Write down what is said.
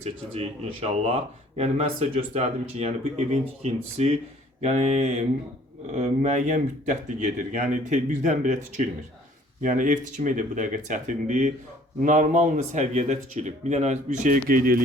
Çəkəcəyik inşallah. Yəni mən sizə göstərdim ki, yəni bu evin tikintisi, yəni müəyyən müddətli gedir. Yəni birdən-birə tikilmir. Yəni ev tikmək də bu dəqiqə çətindir. Normal səviyyədə tikilib. Bir dənə bir şeyi qeyd eləyim.